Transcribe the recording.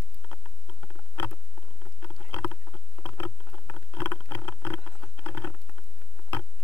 (no speech)